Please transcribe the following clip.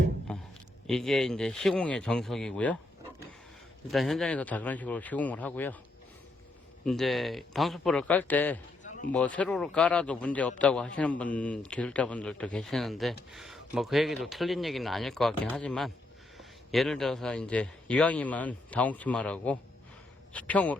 이게 이제 시공의 정석이고요. 일단 현장에서 다 그런 식으로 시공을 하고요. 이제 방수포를 깔 때 뭐 세로로 깔아도 문제 없다고 하시는 분 기술자분들도 계시는데 뭐 그 얘기도 틀린 얘기는 아닐 것 같긴 하지만, 예를 들어서 이제 이왕이면 다홍치마라고 수평으로.